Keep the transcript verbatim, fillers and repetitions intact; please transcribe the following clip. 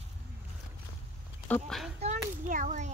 อ๊บ ต้นเดียวเลย